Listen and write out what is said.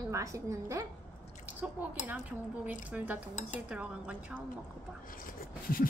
맛있는데? 소고기랑 전복이 둘 다 동시에 들어간 건 처음 먹어봐.